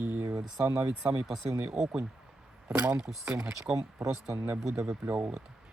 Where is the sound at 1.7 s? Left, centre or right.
Centre.